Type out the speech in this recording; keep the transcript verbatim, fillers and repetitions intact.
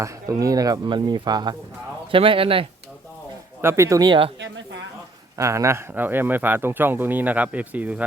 ตรงนี้นะครับมันมีฝา ใช่ไหมแอนไน เราปิดตรงนี้เหรอ แอมไม่ฟ้า อ่านะเราเอ็มไม่ฝาตรงช่องตรงนี้นะครับ FC ทุกท่าน